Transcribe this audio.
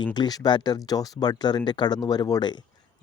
English batter Jose ബട്ട്ലറിന്റെ കടന്നുവരവോടെ.